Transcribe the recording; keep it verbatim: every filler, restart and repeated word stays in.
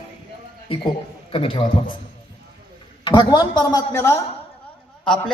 Eco कमी ठेवा थोडासा. भगवान परमात्म्याला आपल्या.